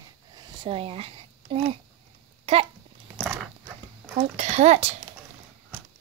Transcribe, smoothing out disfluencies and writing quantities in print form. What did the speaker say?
So yeah. Cut. Won't cut.